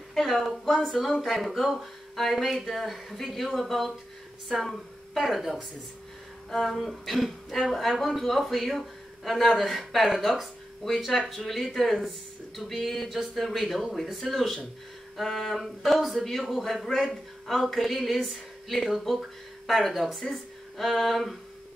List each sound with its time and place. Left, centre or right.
0.1 s a man's voice: centre